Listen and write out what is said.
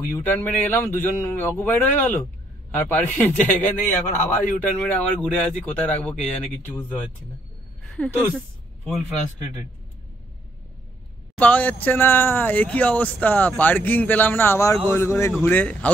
U turn মেরে এলাম, দুজন অকুপাইড হয়ে গেল, আর পার্কিং জায়গা নেই। এখন আবার ইউটার্ন মেরে আবার ঘুরে আসি, কোথায় রাখবো কে জানে, কিচ্ছু বুঝতে পারছি না। তুস ফুল ফ্রাস্ট্রেটেড। পাওয়া যাচ্ছে না, একই অবস্থা, পার্কিং পেলাম না, আবার গোল করে ঘুরে।